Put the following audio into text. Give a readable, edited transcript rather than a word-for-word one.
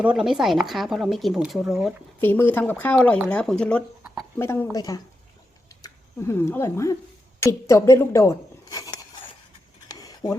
รสเราไม่ใส่นะคะ เพราะเราไม่กินผงชูรส ฝีมือทำกับข้าวอร่อยอยู่แล้ว ผงชูรสไม่ต้องเลยค่ะ อื้อหืออร่อยมาก ปิดจบด้วยลูกโดด หัว